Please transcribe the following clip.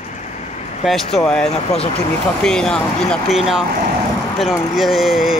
Questo è una cosa che mi fa pena, di una pena, per non dire.